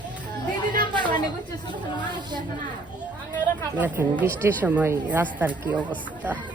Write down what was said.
দেখেন বৃষ্টির সময় রাস্তার কি অবস্থা।